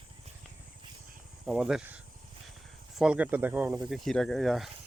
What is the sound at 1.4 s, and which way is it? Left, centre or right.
Speech, centre.